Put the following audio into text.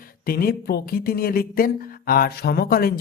তিনি প্রকৃতি নিয়ে লিখতেন আর সমকালীন।